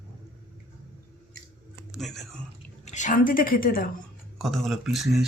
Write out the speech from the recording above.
এই দেখো, শান্তিতে খেতে দাও। কতগুলো পিস নিয়ে।